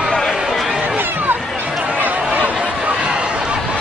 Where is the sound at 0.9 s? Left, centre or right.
Right.